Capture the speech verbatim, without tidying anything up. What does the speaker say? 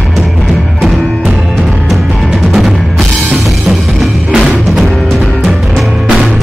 (no speech)